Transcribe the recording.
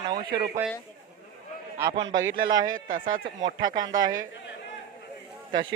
900 रुपये आपण बघितलेला आहे. तसाच मोठा कांदा आहे तशी.